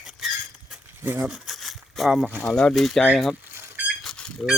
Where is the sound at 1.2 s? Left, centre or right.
Centre.